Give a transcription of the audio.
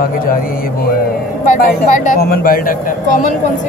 आगे जा रही है ये वो है common bile duct है। कॉमन कौन सी?